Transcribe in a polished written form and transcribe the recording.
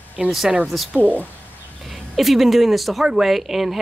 in the center of the spool. If you've been doing this the hard way and